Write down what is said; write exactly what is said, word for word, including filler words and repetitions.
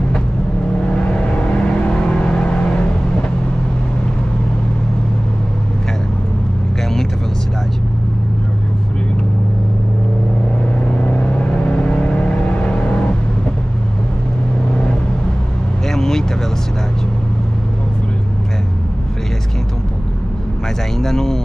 Cara, ganha muita velocidade. Já vi o freio. Ganha muita velocidade. Olha o freio. É, o freio já esquentou um pouco. Mas ainda não.